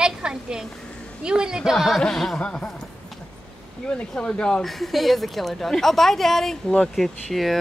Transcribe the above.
Egg hunting. You and the dog. You and the killer dog. He is a killer dog. Oh, bye, Daddy. Look at you.